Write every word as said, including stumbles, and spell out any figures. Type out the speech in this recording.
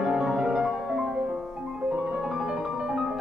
(no speech)